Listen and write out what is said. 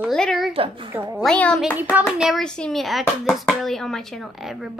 Glitter glam, and you probably never see me act this girly on my channel ever.